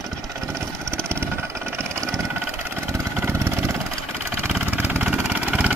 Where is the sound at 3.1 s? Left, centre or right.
Right.